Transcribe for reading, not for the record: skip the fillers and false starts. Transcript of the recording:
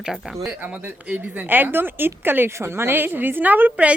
টাকা। তো আমাদের এই ডিজাইনটা একদম ঈদ কালেকশন, মানে রিজনেবল।